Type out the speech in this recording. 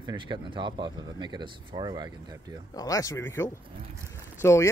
Finish cutting the top off of it, make it a safari wagon type deal. Oh, that's really cool. Yeah. So yeah.